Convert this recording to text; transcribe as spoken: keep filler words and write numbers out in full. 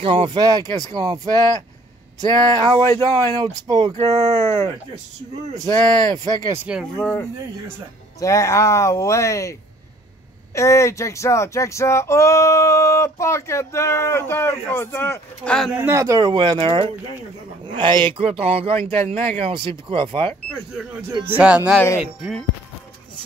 Qu'on fait? Qu'est-ce qu'on fait? Tiens, ah ouais donc, un autre petit poker. Qu'est-ce que tu veux? Tiens, fais qu'est-ce que je veux. Tiens, ah ouais. Hey, check ça, check ça. Oh, pocket deux, deux fois deux. Another winner. Hey, écoute, on gagne tellement qu'on sait plus quoi faire. Ça n'arrête plus.